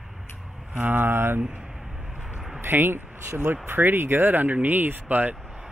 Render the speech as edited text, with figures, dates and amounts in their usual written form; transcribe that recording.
Paint should look pretty good underneath, but